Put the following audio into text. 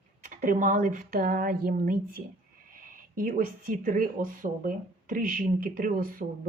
Тримали в таємниці. І ось ці три особи, три жінки, три особи.